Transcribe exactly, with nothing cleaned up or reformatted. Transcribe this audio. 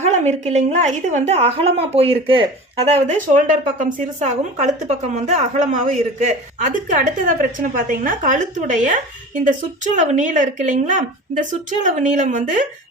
அகலம் இருக்கு இல்லைங்களா, இது வந்து அகலமாக போயிருக்கு. அதாவது ஷோல்டர் பக்கம் சிறுசாகவும் கழுத்து பக்கம் வந்து அகலமாகவும் இருக்கு. அதுக்கு அடுத்ததா பிரச்சனை பார்த்தீங்கன்னா கழுத்துடைய இந்த சுற்றளவு நீளம் இருக்கு இல்லைங்களா, இந்த சுற்றளவு நீளம் வந்து